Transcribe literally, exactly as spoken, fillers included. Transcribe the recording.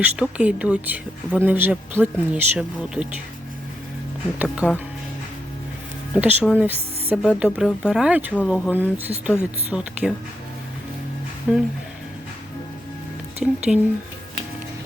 Штуки йдуть, вони вже плотніше будуть. Така. Ну, те, що вони в себе добре вбирають вологу, ну це сто відсотків. Тінь-тінь.